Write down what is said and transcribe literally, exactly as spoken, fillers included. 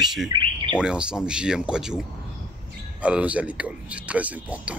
On est ensemble, J M Kouadio. Allons à l'école, c'est très important.